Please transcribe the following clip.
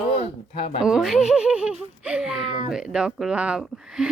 ท่าบาด โอ้ย ดอกกุหลาบ